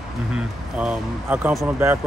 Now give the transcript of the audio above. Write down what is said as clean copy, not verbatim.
I come from a background.